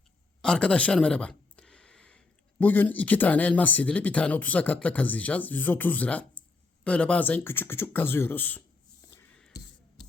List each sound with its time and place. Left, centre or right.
0.4 s speech: centre